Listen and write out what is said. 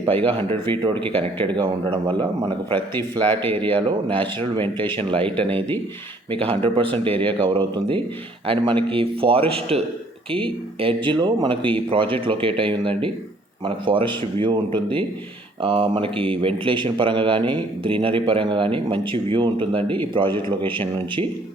పైగా 100 ఫీట్ రోడ్కి కనెక్టెడ్గా ఉండడం వల్ల మనకు ప్రతి ఫ్లాట్ ఏరియాలో natural ventilation light అనేది మీకు 100% ఏరియా కవర్ అవుతుంది. అండ్ మనకి ఫారెస్ట్కి ఎడ్జ్లో మనకి ఈ ప్రాజెక్ట్ లొకేట్ అయి ఉందండి. మనకు ఫారెస్ట్ వ్యూ ఉంటుంది. మనకి వెంటిలేషన్ పరంగా కానీ, గ్రీనరీ పరంగా కానీ మంచి వ్యూ ఉంటుందండి ఈ ప్రాజెక్ట్ లొకేషన్ నుంచి.